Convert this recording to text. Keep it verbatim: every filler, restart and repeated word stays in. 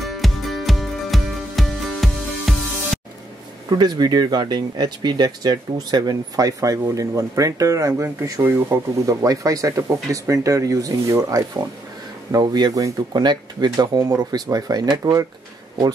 Today's video regarding H P DeskJet two seven five five all-in-one printer. I'm going to show you how to do the Wi-Fi setup of this printer using your iPhone. Now we are going to connect with the home or office Wi-Fi network. Also,